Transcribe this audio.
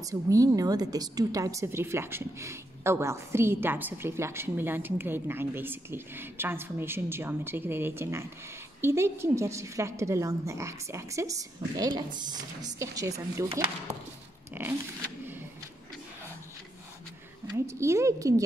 So we know that there's two types of reflection. Oh, well, three types of reflection we learned in grade 9, basically. Transformation, geometry, grade 8 and 9. Either it can get reflected along the x-axis. Okay, let's sketch as I'm talking. Okay. All right, either it can get